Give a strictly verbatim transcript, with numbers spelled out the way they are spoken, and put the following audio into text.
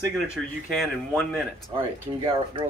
Signature you can in one minute. All right, can you guys girls?